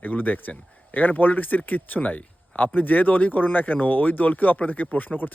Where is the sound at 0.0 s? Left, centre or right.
Left.